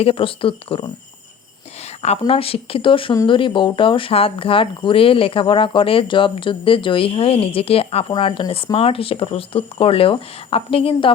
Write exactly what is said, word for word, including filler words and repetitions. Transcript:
প্রস্তুত করুন। আপনার শিক্ষিত সুন্দরী বউটাও সাত ঘাট ঘুরে লেখাপড়া করে জব যুদ্ধে জয়ী হয়ে নিজেকে আপনার জন্য স্মার্ট হিসেবে প্রস্তুত করলেও আপনি কিন্তু।